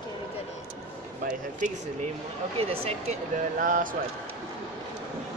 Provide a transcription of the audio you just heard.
Okay, we got it. But I think it's the lame one. Okay, the last one.